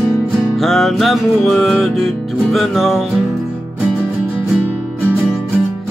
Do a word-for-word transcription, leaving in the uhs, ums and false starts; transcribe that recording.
Un amoureux du tout venant.